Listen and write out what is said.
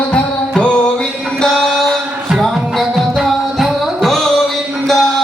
Govinda. Sharnga Gadadhara Govinda.